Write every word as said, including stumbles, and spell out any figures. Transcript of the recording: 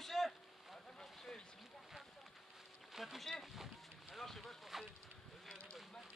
T'as touché? Ah non, je sais pas, je pensais. Vas-y, vas-y, vas-y.